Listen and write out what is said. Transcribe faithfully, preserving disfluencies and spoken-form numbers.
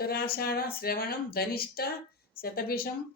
ఉత్తరాషాఢ, శ్రవణం, ధనిష్ట, శతభిషం.